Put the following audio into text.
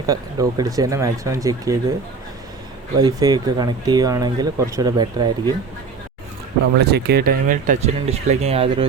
Lock അടിച്ച് തന്നെ maximum check ചെയ്ത് വൈഫൈ ഒക്കെ കണക്ട് ചെയ്യുകയാണെങ്കിൽ കുറച്ചുകൂടെ ബെറ്റർ ആയിരിക്കും. നമ്മൾ ചെക്ക് ചെയ്ത ടൈമിൽ ടച്ചിനും ഡിസ്പ്ലേക്കും യാതൊരു